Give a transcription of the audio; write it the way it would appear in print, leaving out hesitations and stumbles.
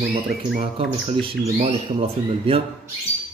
المطرق كيما هكا، ما يخليش ال mâle يحكم la femelle bien.